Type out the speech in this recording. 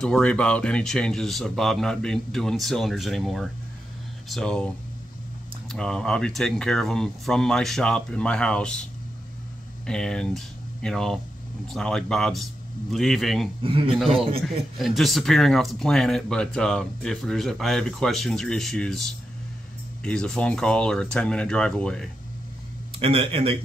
To worry about any changes of Bob not being doing cylinders anymore. So I'll be taking care of them from my shop in my house, and you know, it's not like Bob's leaving, you know, and disappearing off the planet. But if I have questions or issues, he's a phone call or a 10-minute drive away. And the